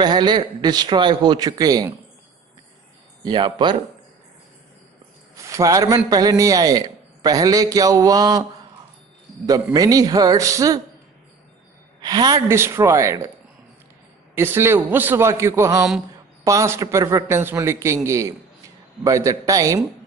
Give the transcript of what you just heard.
पहले डिस्ट्रॉय हो चुके हैं। यहाँ पर फायरमैन पहले नहीं आए, पहले क्या हुआ? The many huts had destroyed. इसलिए उस वाक्य को हम past perfect tense में लिखेंगे। By the time.